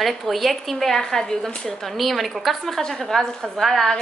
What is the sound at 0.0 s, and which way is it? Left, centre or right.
A woman's voice, centre.